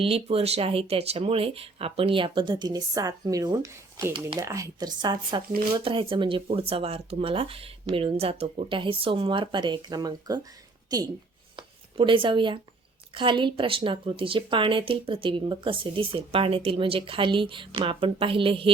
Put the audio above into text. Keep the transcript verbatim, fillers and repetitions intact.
Leaf वर्ष आहे, त्याच्यामुळे आपण या पद्धतीने सात मिळवून केलेलं आहे. तर सात सात मिळवत राहायचं म्हणजे पुढचा वार तुम्हाला मिळून जातो. कुठे आहे? सोमवार, पर्याय क्रमांक तीन. पुढे जाऊया. खालील प्रश्नाकृतीचे पाण्यातील प्रतिबिंब कसे दिसेल? पाण्यातील म्हणजे खाली, मग आपण पाहिले हे.